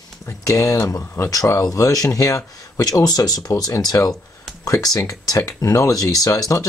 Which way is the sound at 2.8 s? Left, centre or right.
Left.